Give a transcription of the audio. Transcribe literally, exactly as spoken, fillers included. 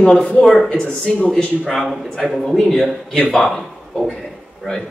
On the floor, it's a single issue problem, it's hypovolemia, give volume. Okay, right?